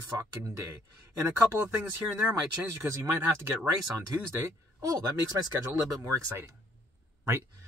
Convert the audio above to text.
Fucking day. And a couple of things here and there might change because you might have to get rice on Tuesday. Oh, that makes my schedule a little bit more exciting, right?